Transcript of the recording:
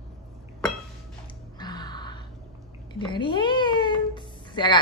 Dirty hands. See, I got